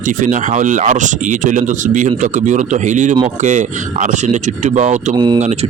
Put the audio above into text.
ഹൗൽ അർഷ്, ഈ ചൊല്ലും തസ്ബീഹും തക്ബീറും തഹ്ലീലുമൊക്കെ അർഷിന്റെ ചുറ്റുഭാഗത്തും ഇങ്ങനെ.